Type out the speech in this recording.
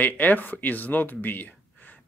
F is not B.